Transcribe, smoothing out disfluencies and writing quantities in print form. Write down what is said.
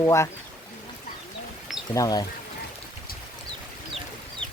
ว พี่น้องเอ้ย